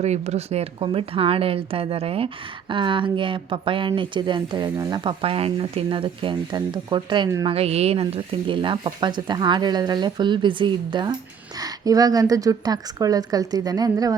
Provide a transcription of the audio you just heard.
ಇಬ್ಬರು ಸೇರ್ಕೊಂಬಿಟ್ಟು ಹಾಡು ಹೇಳ್ತಾ ಇದ್ದಾರೆ. ಹಾಗೆ ಪಪ್ಪಾಯ ಹಣ್ಣು ಹೆಚ್ಚಿದೆ ಅಂತ ಹೇಳಿದ್ನಲ್ಲ, ಪಪ್ಪಾಯ ಹಣ್ಣು ತಿನ್ನೋದಕ್ಕೆ ಅಂತಂದು ಕೊಟ್ಟರೆ ನನ್ನ ಮಗ ಏನಂದರೂ ತಿನ್ನಲಿಲ್ಲ. ಪಪ್ಪ ಜೊತೆ ಹಾಡು ಹೇಳೋದ್ರಲ್ಲೇ ಫುಲ್ ಬ್ಯುಸಿ ಇದ್ದ. ಇವಾಗಂತೂ ಜುಟ್ಟು ಹಾಕ್ಸ್ಕೊಳ್ಳೋದು ಕಲ್ತಿದ್ದಾನೆ. ಅಂದರೆ.